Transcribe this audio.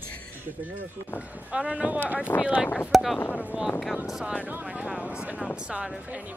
I don't know why I feel like I forgot how to walk outside of my house and outside of any.